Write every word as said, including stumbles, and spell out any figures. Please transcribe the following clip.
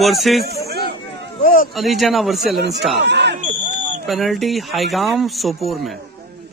Versus Ali Jana versus eleven star. Penalty Haigam Sopore में।